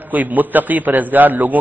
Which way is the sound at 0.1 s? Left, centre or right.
Right.